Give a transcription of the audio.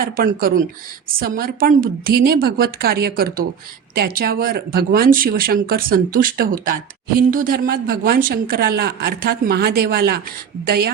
अर्पण करून समर्पण बुद्धीने भगवत कार्य करतो, त्याच्यावर भगवान शिवशंकर संतुष्ट होतात. हिंदू धर्मात भगवान शंकराला अर्थात महादेवाला दया.